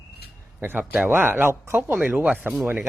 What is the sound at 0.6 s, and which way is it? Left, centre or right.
Speech, right.